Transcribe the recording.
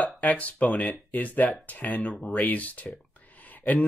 Exponent is that 10 raised to? And